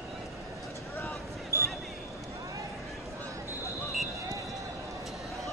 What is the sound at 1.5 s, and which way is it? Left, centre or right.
Basketball bounce, right.